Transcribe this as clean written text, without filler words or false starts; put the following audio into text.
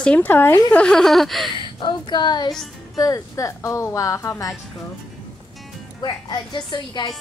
Same time. Oh gosh, oh wow, how magical. Where just so you guys